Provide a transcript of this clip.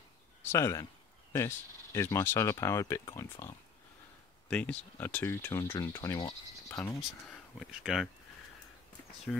So then, this is my solar powered Bitcoin farm. These are two 220 watt panels which go through.